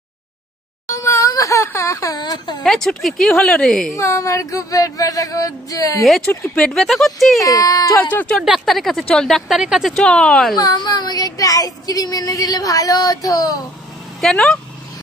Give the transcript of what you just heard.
এ ছুটকি, কি হলো রে? আমার খুব পেট ব্যথা করছে। এ ছুটকি, পেট ব্যথা করছে? চল চল চল, ডাক্তারের কাছে চল, ডাক্তারের কাছে চল। মামা, আমাকে একটা আইসক্রিম এনে দিলে ভালো হতো। কেন?